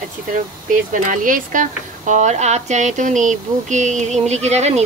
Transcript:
अच्छी तरह पेस्ट बना लिया इसका। और आप चाहें तो नींबू की इमली की जगह।